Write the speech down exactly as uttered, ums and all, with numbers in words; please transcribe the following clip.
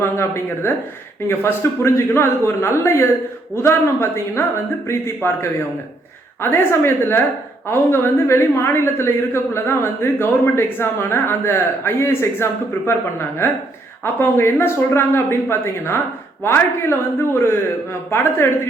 அப்படிங்கிறத நீங்கள் ஃபஸ்ட்டு புரிஞ்சுக்கணும். அதுக்கு ஒரு நல்ல எ- உதாரணம் பார்த்தீங்கன்னா வந்து பிரீத்தி பார்கவி அவங்க. அதே சமயத்தில் அவங்க வந்து வெளி மாநிலத்தில் இருக்கக்குள்ள தான் வந்து கவர்மெண்ட் எக்ஸாமான அந்த ஐஏஎஸ் எக்ஸாமுக்கு ப்ரிப்பேர் பண்ணாங்க. அப்போ அவங்க என்ன சொல்கிறாங்க அப்படின்னு பார்த்தீங்கன்னா, வாழ்க்கையில் வந்து ஒரு அஹ், படத்தை எடுத்துக்கிட்டு.